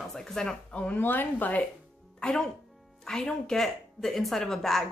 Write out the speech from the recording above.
Like, because I don't own one, but I don't get the inside of a bag.